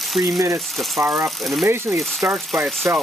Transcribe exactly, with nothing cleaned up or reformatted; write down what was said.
Three minutes to fire up, and amazingly it starts by itself.